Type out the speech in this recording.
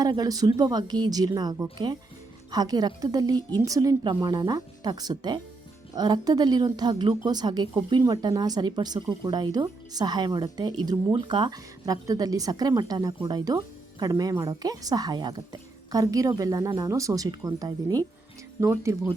ಆಹಾರಗಳು ಸುಲಭವಾಗಿ ಜೀರ್ಣ ಆಗೋಕ್ಕೆ ಹಾಗೆ ರಕ್ತದಲ್ಲಿ ಇನ್ಸುಲಿನ್ ಪ್ರಮಾಣನ ತಗ್ಗಿಸುತ್ತೆ. ರಕ್ತದಲ್ಲಿರುವಂತಹ ಗ್ಲೂಕೋಸ್ ಹಾಗೆ ಕೊಬ್ಬಿನ ಮಟ್ಟನ ಸರಿಪಡಿಸೋಕ್ಕೂ ಕೂಡ ಇದು ಸಹಾಯ ಮಾಡುತ್ತೆ. ಇದ್ರ ಮೂಲಕ ರಕ್ತದಲ್ಲಿ ಸಕ್ಕರೆ ಮಟ್ಟನ ಕೂಡ ಇದು ಕಡಿಮೆ ಮಾಡೋಕ್ಕೆ ಸಹಾಯ ಆಗುತ್ತೆ. ಕರ್ಗಿರೋ ಬೆಲ್ಲನ ನಾನು ಸೋಸಿಟ್ಕೊತಾ ಇದ್ದೀನಿ, ನೋಡ್ತಿರ್ಬಹುದು.